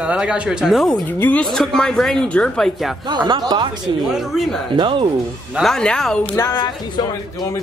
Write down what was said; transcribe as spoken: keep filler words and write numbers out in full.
I got you a No, you, you just took my brand new dirt bike out. No, I'm not boxing you. You wanted a rematch. No, no. Not now. Not after you. Do you want me, do you want me